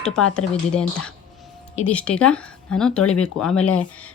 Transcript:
ಪಾತ್ರೆ ಬಿದ್ದಿದೆ ಅಂತ. ಇದಿಷ್ಟೀಗ ನಾನು ತೊಳಿಬೇಕು. ಆಮೇಲೆ.